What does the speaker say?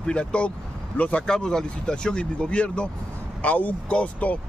Piratón lo sacamos a licitación en mi gobierno a un costo